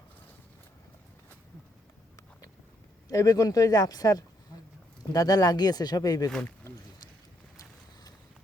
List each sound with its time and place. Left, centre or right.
3.1 s speech: left